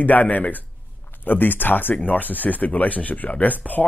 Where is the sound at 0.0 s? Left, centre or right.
Left.